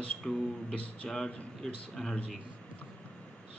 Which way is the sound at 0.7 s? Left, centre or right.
Left.